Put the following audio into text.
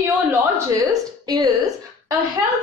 Epidemiologist is a health